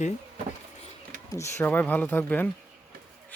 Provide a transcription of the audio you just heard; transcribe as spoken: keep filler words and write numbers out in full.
সবাই ভালো থাকবেন।